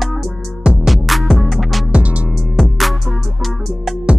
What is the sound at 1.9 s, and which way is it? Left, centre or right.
Music, right.